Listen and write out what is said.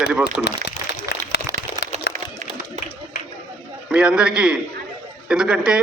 తెలియపరుస్తున్నాను మీ అందరికీ. ఎందుకంటే.